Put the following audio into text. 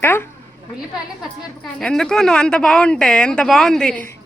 ఉల్లిపాయలు, పచ్చిమిరపకాయలు. ఎందుకు నువ్వు అంత బాగుంటే, ఎంత బాగుంది.